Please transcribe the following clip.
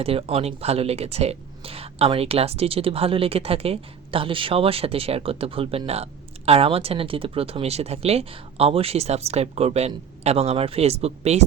অনেক ভালো লেগেছে। আমার এই ক্লাসটি যদি ভালো লেগে থাকে তাহলে সবার সাথে শেয়ার করতে ভুলবেন না। আর আমার চ্যানেলটিতে প্রথম এসে থাকলে অবশ্যই সাবস্ক্রাইব করবেন এবং আমার ফেসবুক পেজ।